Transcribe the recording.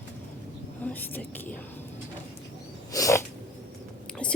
Ось такі.